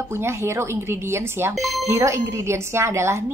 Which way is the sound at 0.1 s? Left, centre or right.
Right.